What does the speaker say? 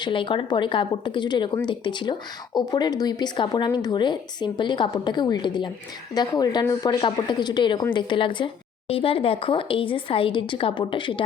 সেলাই করার পরে কাপড়টা কিছুটা এরকম দেখতে ছিল। ওপরের দুই পিস কাপড় আমি ধরে সিম্পলি কাপড়টাকে উল্টে দিলাম। দেখো, উল্টানোর পরে কাপড়টা কিছুটা এরকম দেখতে লাগছে। এইবার দেখো, এই যে সাইডের যে কাপড়টা সেটা।